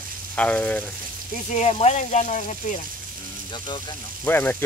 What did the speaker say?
A beber. Y si se mueren ya no respiran. Yo creo que no. Bueno, es que